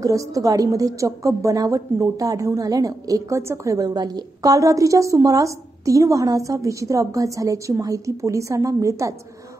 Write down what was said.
ग्रस्त गाडीमध्ये चक्क बनावट नोटा आढळून आल्यानं एकच खळबळ उडाली आहे. काल रात्रीच्या सुमारास तीन वाहनाचा विचित्र अपघात झाल्याची माहिती पोलिसांना मिळताच.